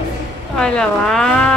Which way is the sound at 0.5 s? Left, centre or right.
Centre.